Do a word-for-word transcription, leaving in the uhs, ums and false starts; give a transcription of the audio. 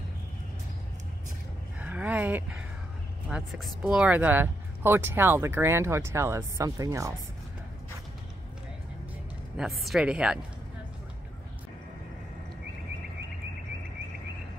All right, let's explore the hotel. The Grand Hotel is something else. That's straight ahead.